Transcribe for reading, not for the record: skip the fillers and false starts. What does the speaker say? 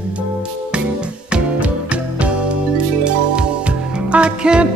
I can't.